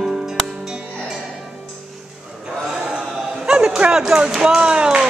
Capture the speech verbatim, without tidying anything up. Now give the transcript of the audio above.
And the crowd goes wild.